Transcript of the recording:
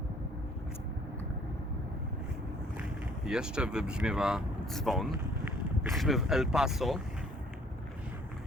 Jeszcze wybrzmiewa dzwon. Jesteśmy w El Paso.